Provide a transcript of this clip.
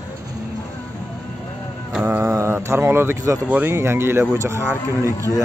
Tarmoqlarda kuzatib boring, yangiliklar bo'yicha har kunlik.